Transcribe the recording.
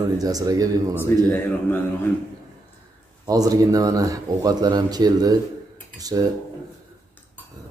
Jasur aka, bemalol. Bismillahirrohmanirrohim. Hozirgina mana ovqatlar ham keldi. O'sha.